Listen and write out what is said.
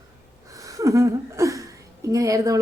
ഇങ്ങനെയായിരുന്നു.